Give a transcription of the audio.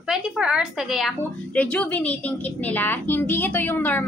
24 Hours Kagayaku Rejuvenating Kit nila. Hindi ito yung normal.